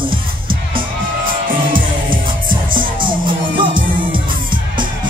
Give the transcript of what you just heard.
And let it touch. Come on and move.